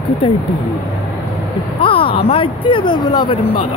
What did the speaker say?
Could they be? Ah, my dear beloved mother.